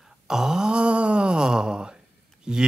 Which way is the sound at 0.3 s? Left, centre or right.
Centre.